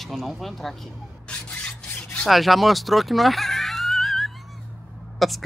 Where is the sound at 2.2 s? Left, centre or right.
Centre.